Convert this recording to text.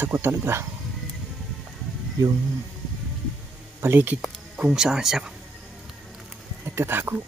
Ko talaga yung paligid kung saan siya nagtatago.